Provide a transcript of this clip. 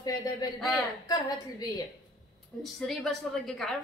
فيها دابا البيع. كرهت البيع. نشري باش نرقق.